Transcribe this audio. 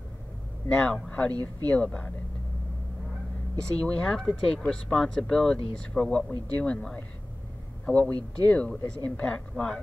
Now, how do you feel about it? You see, we have to take responsibilities for what we do in life. And what we do is impact lives.